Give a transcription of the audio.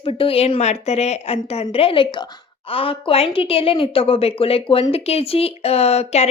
ಬಿಟ್ಟು ಏನು ಮಾಡ್ತಾರೆ ಅಂತ ಅಂದರೆ, ಲೈಕ್ ಆ ಕ್ವಾಂಟಿಟಿಯಲ್ಲೇ ನೀವು ತೊಗೋಬೇಕು. Like 1 KG carrot.